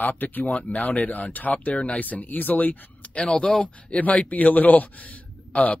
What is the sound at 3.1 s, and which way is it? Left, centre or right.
Speech, centre.